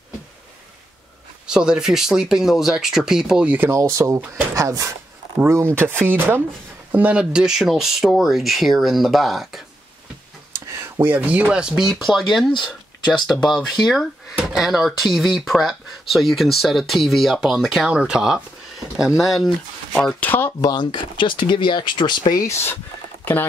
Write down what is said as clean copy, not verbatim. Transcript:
so that if you're sleeping those extra people, you can also have room to feed them. And then additional storage here in the back. We have USB plug-ins just above here, and our TV prep, so you can set a TV up on the countertop. And then our top bunk, just to give you extra space, can